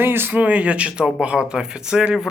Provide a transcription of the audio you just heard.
Існує, я читав багато офіцерів.